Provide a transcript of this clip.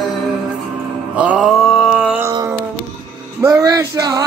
Oh, Marisha.